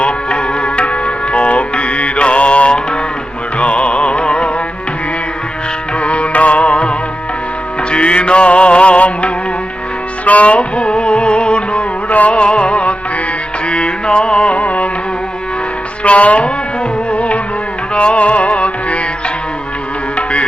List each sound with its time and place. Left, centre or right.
0.0 s music: left
6.0 s music: left
12.4 s music: left
16.0 s music: left